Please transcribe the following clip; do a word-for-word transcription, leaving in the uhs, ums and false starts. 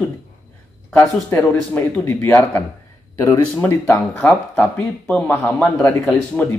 Kasus terorisme itu dibiarkan. Terorisme ditangkap, tapi pemahaman radikalisme di.